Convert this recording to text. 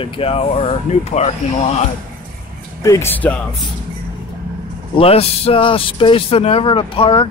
Hour, new parking lot, big stuff. Less space than ever to park.